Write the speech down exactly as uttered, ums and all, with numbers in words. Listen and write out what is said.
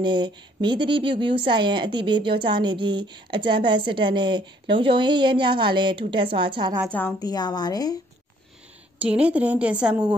နဲ့မီးသတိပြုဂရုစိုက်ရန်အသိပေးပြောကြားနေပြီး အကြမ်းဖက်စစ်တပ်နဲ့လုံခြုံရေးရဲများကလည်းထူထပ်စွာချထားကြောင်းသိရပါတယ်။ ဒီနေ့သတင်းတင်ဆက်မှုကို